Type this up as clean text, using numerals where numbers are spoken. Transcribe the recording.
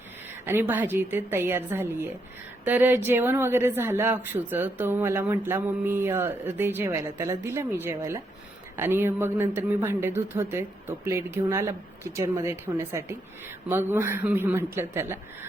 आणि भाजी इथे तयार झाली आहे. तर जेवण वगैरे झालं अक्षूचं. तो मला म्हटला, "मम्मी, दे जेवायला." त्याला दिलं मी जेवायला आणि मग नंतर मी भांडे धुत होते, तो प्लेट घेऊन आला किचनमध्ये ठेवण्यासाठी. मग मी म्हटलं त्याला.